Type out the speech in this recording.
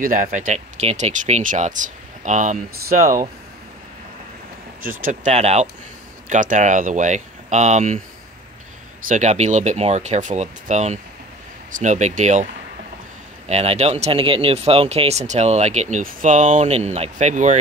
Do that if I can't take screenshots. So just took that out, got that out of the way. So I got to be a little bit more careful with the phone. It's no big deal. And I don't intend to get a new phone case until I get new phone in like February.